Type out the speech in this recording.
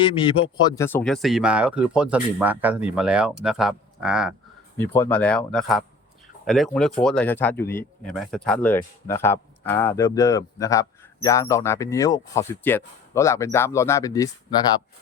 มีพวกพ่นชัดทรงชัดซีมาก็คือพ่นสนิมมากันสนิมมาแล้วนะครับ มีพ่นมาแล้วนะครับ แต่เลขคงเลขโค้ดอะไรชัดๆอยู่นี้เห็นไหมชัดๆเลยนะครับ เดิมๆนะครับ ยางดอกหนาเป็นนิ้วขอบ 17ล้อหลังเป็นดรัมล้อหน้าเป็นดิสนะครับ